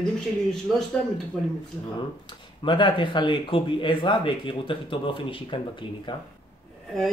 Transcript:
הילדים שלי שלושתם מטופלים אצלך. מה דעתך על קובי עזרא בהיכרותך איתו באופן אישי כאן בקליניקה?